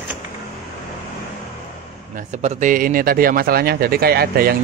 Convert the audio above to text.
Nah, seperti ini tadi ya masalahnya. Jadi kayak ada yang